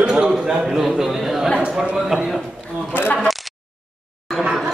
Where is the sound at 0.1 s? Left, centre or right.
Centre.